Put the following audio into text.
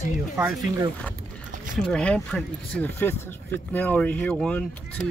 See your five finger handprint. You can see the fifth nail right here. 1, 2,